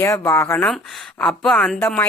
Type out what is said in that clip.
வாகனம். அப்போ அந்த